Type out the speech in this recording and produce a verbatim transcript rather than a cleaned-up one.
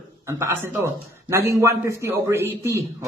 Ang taas nito. Naging one fifty over eighty.